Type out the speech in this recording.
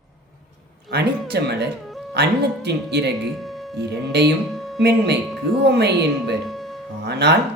அனிச்சமலர், அன்னத்தின் இறகு இரண்டையும் மென்மைக்கு உவமை என்பர். ஆனால்.